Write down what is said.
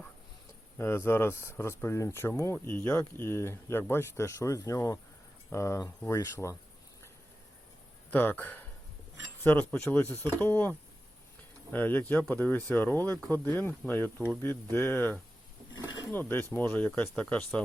Зараз розповім, чому і як, і як бачите, що з нього вийшло. Так, все розпочалося з того, як я подивився ролик один на Ютубі, де, ну, десь може якась така ж сама.